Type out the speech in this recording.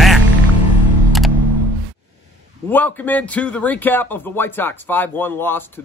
Welcome into the recap of the White Sox 5-1 loss to